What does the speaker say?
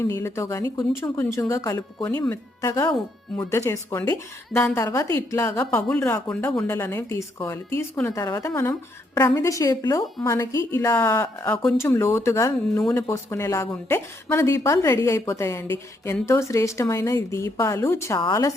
నీళ్ళతో కానీ కొంచెం కొంచెంగా కలుపుకొని మెత్తగా ముద్ద చేసుకోండి. దాని తర్వాత ఇట్లాగా పగులు రాకుండా ఉండలు అనేవి తీసుకోవాలి. తీసుకున్న తర్వాత మనం ప్రమిద షేప్లో మనకి ఇలా కొంచెం లోతుగా నూనె పోసుకునేలాగా ఉంటే మన దీపాలు రెడీ అయిపోతాయండి. ఎంతో శ్రేష్టమైన ఈ దీపాలు చాలా.